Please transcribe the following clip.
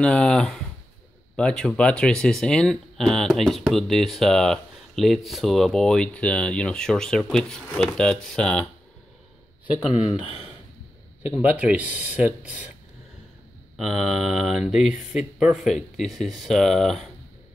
Batch of batteries is in, and I just put this lid to avoid short circuits. But that's second battery set, and they fit perfect. This is